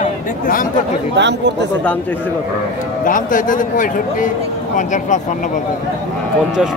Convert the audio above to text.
দাম করতেছে। দাম করতেছে। দাম চাইছে কত? দাম তো এটা 65, 50, 55 বলতে। 50।